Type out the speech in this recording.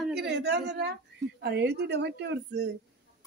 আর এই দুইটা মারতে উঠছে।